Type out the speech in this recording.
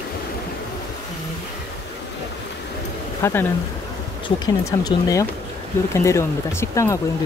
바다는 좋기는 참 좋네요. 이렇게 내려옵니다. 식당하고 연결.